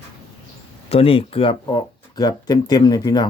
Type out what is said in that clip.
ตัวนี้เกือบออกเกือบเต็มๆเลยพี่น้อง